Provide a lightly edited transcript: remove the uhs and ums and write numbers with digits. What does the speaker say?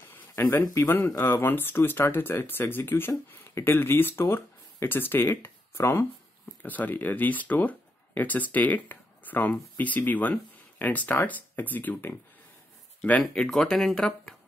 And when P1 wants to start its execution, it will restore its state from, restore its state from PCB1 and starts executing. When it got an interrupt,